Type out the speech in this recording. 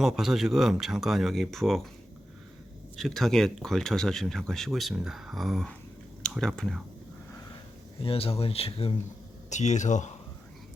아파서 지금 잠깐 여기 부엌 식탁에 걸쳐서 지금 잠깐 쉬고 있습니다. 아우, 허리 아프네요. 이 녀석은 지금 뒤에서.